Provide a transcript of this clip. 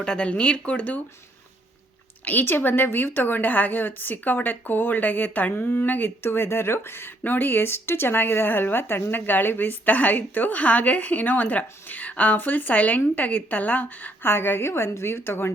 ಲೋಟದಲ್ಲಿ ನೀರು ಕುಡಿದು ಈಚೆ ಬಂದೆ, ವ್ಯೂ ತೊಗೊಂಡೆ. ಹಾಗೆ ಸಿಕ್ಕಾಪಟ್ಟೆ ಕೋಲ್ಡಾಗಿ ತಣ್ಣಗಿತ್ತು ವೆದರು. ನೋಡಿ ಎಷ್ಟು ಚೆನ್ನಾಗಿದೆ ಅಲ್ವಾ, ತಣ್ಣಗೆ ಗಾಳಿ ಬೀಸ್ತಾ ಇತ್ತು. ಹಾಗೆ ಏನೋ ಒಂಥರ ಫುಲ್ ಸೈಲೆಂಟಾಗಿತ್ತಲ್ಲ, ಹಾಗಾಗಿ ಒಂದು ವ್ಯೂ ತೊಗೊಂಡೆ.